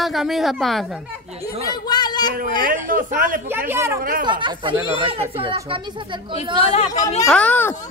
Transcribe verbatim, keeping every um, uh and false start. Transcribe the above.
Camisa pasa. Y no igual, pero él no sale porque él no lo graba. Son las camisas del color. ¡Ah!